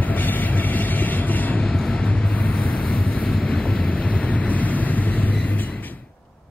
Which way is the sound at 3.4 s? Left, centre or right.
Centre.